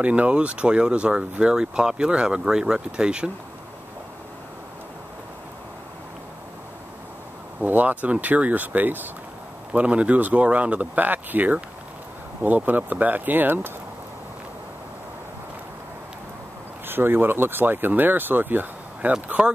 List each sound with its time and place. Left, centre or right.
0.0 s speech: right
7.6 s speech: right
16.8 s speech: right; by 19.5 s centre